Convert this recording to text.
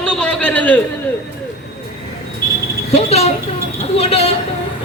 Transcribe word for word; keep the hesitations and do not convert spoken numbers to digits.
പോകരുത്. സ്തോത്രം. അതുകൊണ്ട്.